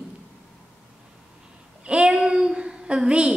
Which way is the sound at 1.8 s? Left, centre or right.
Centre.